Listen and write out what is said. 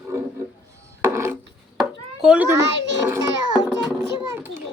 కోళ్ళు తిను.